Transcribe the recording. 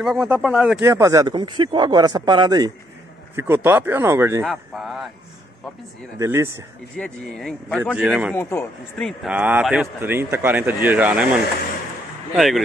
Ele vai contar pra nós aqui, rapaziada, como que ficou agora essa parada aí. Ficou top ou não, gordinho? Rapaz, topzera. Delícia. E dia a dia, hein? Faz quanto dia que a gente montou? Uns 30? Ah, tem uns 30, 40 dias já, né, mano? E aí,